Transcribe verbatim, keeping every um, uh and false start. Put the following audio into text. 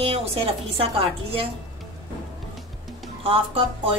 उसे रफली सा काट लिया है। Half cup oil.